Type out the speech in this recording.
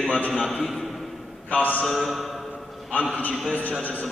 Imaginativ ca să anticipez ceea ce se